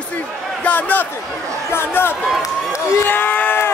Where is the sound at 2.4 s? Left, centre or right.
Left.